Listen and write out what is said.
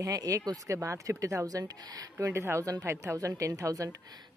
हैं एक, उसके बाद 50,000, 20,000, 5,000, 10,000।